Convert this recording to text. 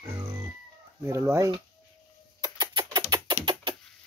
Míralo ahí.